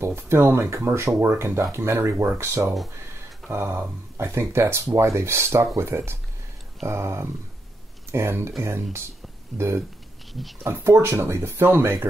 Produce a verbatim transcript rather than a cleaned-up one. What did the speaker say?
Both film and commercial work and documentary work. So um, I think that's why they've stuck with it. Um, and and the unfortunately, the filmmaker.